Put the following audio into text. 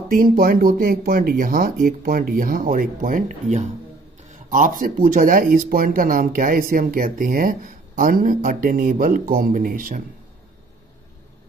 तीन पॉइंट होते हैं, एक पॉइंट यहां, एक पॉइंट यहां और एक पॉइंट यहां। आपसे पूछा जाए इस पॉइंट का नाम क्या है, इसे हम कहते हैं अनअटेनेबल कॉम्बिनेशन।